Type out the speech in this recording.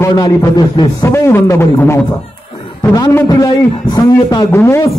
कर्णाली प्रदेशले सबैभन्दा बढी गुमाउँछ। प्रधानमन्त्रीलाई संघीयता गुमोस्।